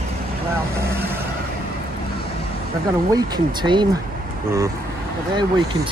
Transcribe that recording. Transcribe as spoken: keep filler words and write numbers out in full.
Well, they've got a weakened team, Mm. but they're weakened.